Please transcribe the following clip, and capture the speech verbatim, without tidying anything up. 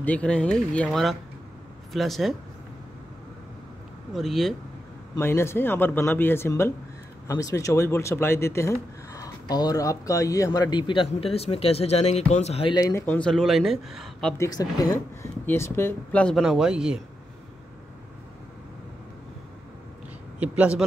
देख रहे हैं ये हमारा प्लस है और ये माइनस है, यहाँ पर बना भी है सिंबल। हम इसमें चौबीस वोल्ट सप्लाई देते हैं। और आपका ये हमारा डीपी ट्रांसमीटर है, इसमें कैसे जानेंगे कौन सा हाई लाइन है कौन सा लो लाइन है, आप देख सकते हैं। ये इस पर प्लस बना हुआ है, ये ये प्लस बना।